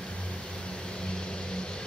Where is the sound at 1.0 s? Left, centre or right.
Centre.